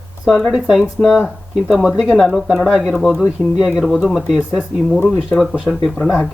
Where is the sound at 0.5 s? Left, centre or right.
Centre.